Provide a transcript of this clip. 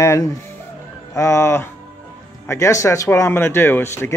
And I guess that's what I'm going to do, is to get